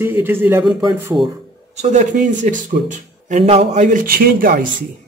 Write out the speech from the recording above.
It is 11.4. So that means it's good. And now I will change the IC.